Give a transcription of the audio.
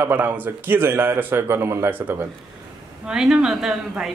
आउँछ, के झैँ लाएर सहयोग गर्न मन लाग्छ तपाईँलाई? होइन, म त भाइ।